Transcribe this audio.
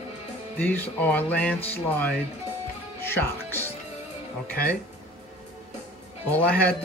These are Landslyde shocks, okay? All I had